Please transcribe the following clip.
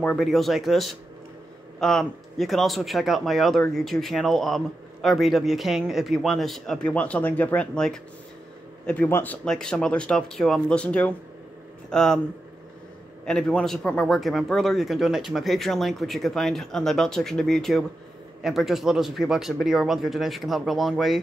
More videos like this. You can also check out my other YouTube channel, RBW King, if you want something different, like if you want like some other stuff to listen to. And if you want to support my work even further, you can donate to my Patreon link, which you can find on the About section of YouTube. And for just a little as a few bucks a video or month, your donation can help go a long way.